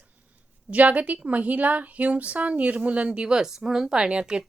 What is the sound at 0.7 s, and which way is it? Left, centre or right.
A woman's voice, right.